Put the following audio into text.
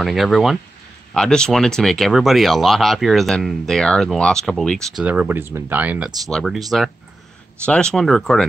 Morning, everyone. I just wanted to make everybody a lot happier than they are in the last couple of weeks because everybody's been dying that celebrities there. So I just wanted to record a